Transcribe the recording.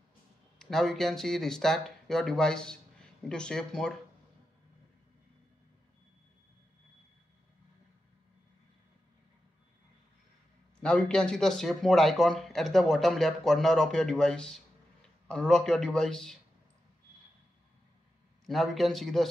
Now you can see restart your device into safe mode. Now you can see the safe mode icon at the bottom left corner of your device. Unlock your device. Now you can see the